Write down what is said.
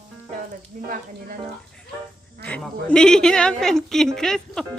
เจ้าเลยมีมากอันนี้แล้วเนาะ ดีนะเป็นกินขึ้น